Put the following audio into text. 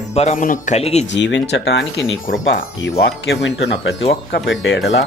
నిబ్బరమును కలిగి జీవించటానికి నీ కృప ఈ వాక్యం వింటున్న ప్రతి ఒక్క బిడ్డ ఎడల.